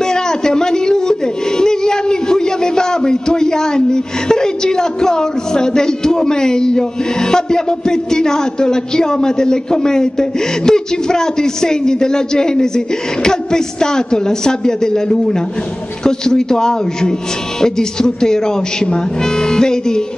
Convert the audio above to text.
Liberate a mani nude negli anni in cui avevamo i tuoi anni, reggi la corsa del tuo meglio. Abbiamo pettinato la chioma delle comete, decifrato i segni della Genesi, calpestato la sabbia della luna, costruito Auschwitz e distrutto Hiroshima. Vedi?